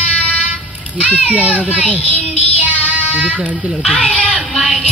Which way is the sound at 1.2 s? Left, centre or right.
Right.